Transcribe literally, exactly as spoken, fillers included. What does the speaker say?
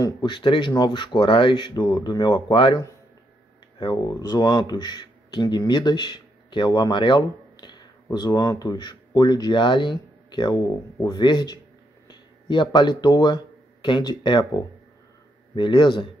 Os três novos corais do, do meu aquário é o Zoanthus King Midas, que é o amarelo, o Zoanthus Olho de Alien, que é o, o verde, e a Palythoa Candy Apple, beleza?